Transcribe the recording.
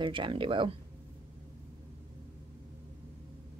GemDuo.